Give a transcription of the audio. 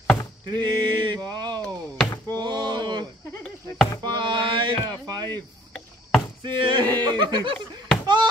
3 4 5 5 6।